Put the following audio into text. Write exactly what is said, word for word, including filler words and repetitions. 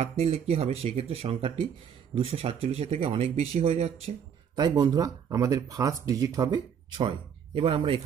নিলে কী হবে, সেক্ষেত্রে সংখ্যাটি দুশো সাতচল্লিশের থেকে অনেক বেশি হয়ে যাচ্ছে। তাই বন্ধুরা, আমাদের ফার্স্ট ডিজিট হবে ছয়। এবার আমরা এখানে।